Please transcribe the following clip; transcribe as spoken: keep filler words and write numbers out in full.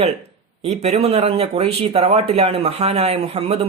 ഈ പെരുമ നിറഞ്ഞ ഖുറൈശി തറവാട്ടിലാണ് മഹാനായ മുഹമ്മദ്.